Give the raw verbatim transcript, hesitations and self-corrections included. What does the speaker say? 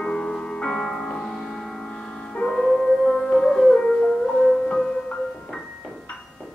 (no speech)